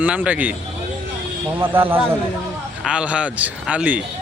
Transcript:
নামটা কি? মোহাম্মদ আলহাজ আলী। আলহাজ আলী।